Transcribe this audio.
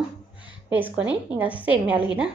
వేసుకొని ఇంకా సేమియాలు గిన్నె.